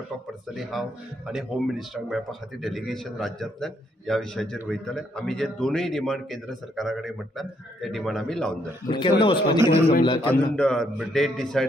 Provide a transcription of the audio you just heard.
मेळपाक पर्सनली हांव आनी होम मिनिस्टराक मेळपा खातीर डेलिगेशन राज्यांतल्यान ह्या विशयाचेर वयतले. आमी जे दोनूय डिमांड केंद्र सरकारा कडेन म्हटल्यार ते डिमांड आमी लावन धरतले. केन्ना वचपाचें कितें जमलां? अजून डेट डिसायड.